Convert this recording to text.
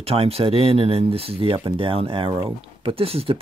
Time set in, and then this is the up and down arrow. But this is the